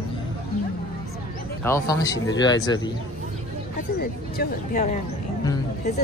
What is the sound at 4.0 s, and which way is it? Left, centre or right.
Speech, left.